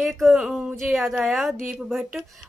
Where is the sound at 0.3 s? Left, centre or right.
Centre.